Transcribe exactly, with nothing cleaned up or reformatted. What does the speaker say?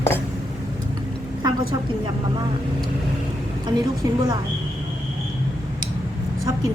ตั้งก็ชอบกินยำมาม่า อันนี้ลูกชิ้นโบราณ ชอบกิน